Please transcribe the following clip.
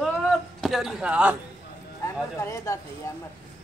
تیری خیر۔ احمد کرے دا صحیح، احمد۔